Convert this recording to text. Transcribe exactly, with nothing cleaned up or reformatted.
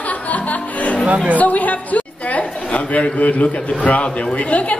So we have two. I'm very good. Look at the crowd. They're waiting. Look at.